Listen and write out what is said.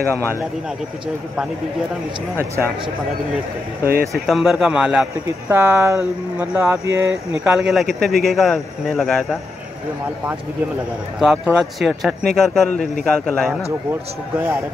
का माल है। 15 दिन आगे पीछे पानी गिर गया था बीच में। अच्छा। उससे 15 दिन लेट कर दिया। तो ये सितंबर का माल है। आप तो कितना मतलब आप ये निकाल के लाए, कितने बीघे का में लगाया था? ये माल 5 बीघे में लगा रहा। तो आप थोड़ा छटनी कर कर निकाल कर लाए ना? जो गोड़ सूख गए आड़े।